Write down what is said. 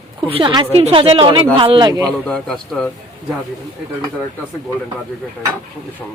খুব আইসক্রিম সাজালে অনেক ভালো লাগে। ফালুদা, কাস্টার্ড যা দিবেন। এটার ভিতরে একটা আছে গোল্ডেন রাজকীয় টাইপ, খুবই সুন্দর।